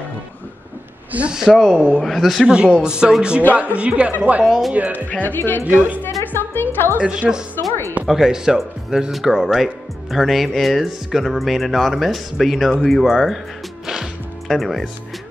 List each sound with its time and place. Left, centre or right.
1.1 s a woman's voice: right
1.5 s a woman's voice: centre
4.5 s speech: centre
4.7 s a woman's voice: right
5.2 s a woman's voice: left
5.6 s a woman's voice: right
6.3 s music: left
7.0 s speech: centre
14.5 s speech: centre